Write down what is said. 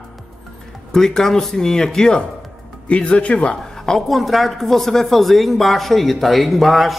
Clicar no sininho aqui, ó, e desativar. Ao contrário do que você vai fazer embaixo aí, tá? Aí embaixo.